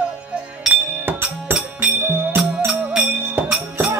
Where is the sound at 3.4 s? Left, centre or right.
Right.